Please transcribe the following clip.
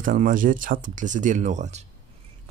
الماجيت تحط بثلاثة ديال اللغات.